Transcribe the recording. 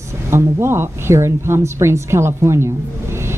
On the Walk here in Palm Springs, California.